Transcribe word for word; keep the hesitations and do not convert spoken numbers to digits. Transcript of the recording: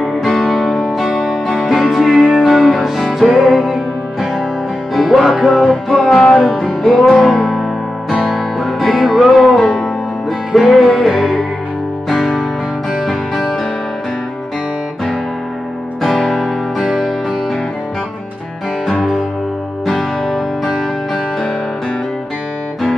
Did you stay? Walk apart in the world with a hero in the cage.